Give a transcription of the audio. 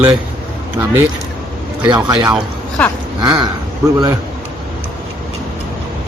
เลย แบบนี้ เขย่าเขย่า ค่ะ บื้อไปเลย